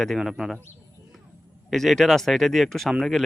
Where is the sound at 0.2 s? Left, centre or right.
Centre.